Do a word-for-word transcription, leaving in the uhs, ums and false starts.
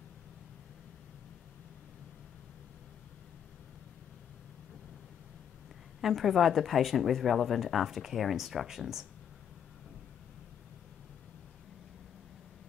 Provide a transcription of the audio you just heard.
And provide the patient with relevant aftercare instructions.